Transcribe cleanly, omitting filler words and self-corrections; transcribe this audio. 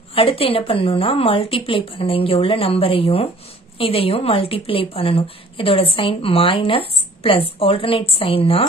அடுத்து என்ன பண்ணணும்னா மல்டிப்ளை பண்ணணும். இங்க உள்ள நம்பரையும் இதையும் மல்டிப்ளை பண்ணணும். இதோட sign minus plus alternate சைன்னா.